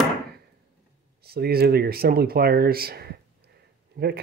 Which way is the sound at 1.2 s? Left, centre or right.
Right.